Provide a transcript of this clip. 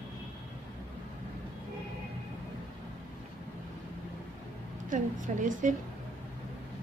3 سلاسل.